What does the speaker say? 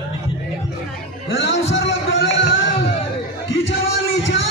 Announcer लोग बोलेला कि जवानी।